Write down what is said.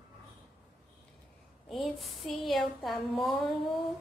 Esse é o tamanho.